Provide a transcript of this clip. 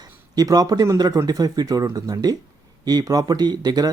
ఈ ప్రాపర్టీ ముందర 25 feet road ఉంటుందండి. ఈ ప్రాపర్టీ దగ్గర.